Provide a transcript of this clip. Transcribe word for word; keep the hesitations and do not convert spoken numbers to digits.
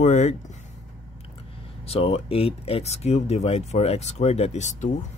So eight x cubed divide four x squared, that is two.